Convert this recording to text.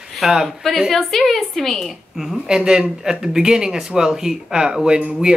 But it feels serious to me. Mm-hmm. And then at the beginning as well, he when we